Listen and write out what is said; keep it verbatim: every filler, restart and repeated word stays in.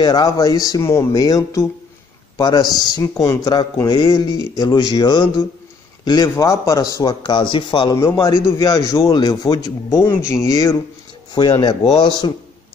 Esperava esse momento para se encontrar com ele, elogiando, e levar para sua casa. E fala: meu marido viajou, levou bom dinheiro, foi a negócio.